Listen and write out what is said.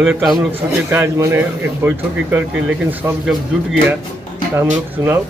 पहले तो हम लोग सोचे थे आज मैंने एक बैठक ही करके, लेकिन सब जब जुट गया तो हम लोग चुनाव।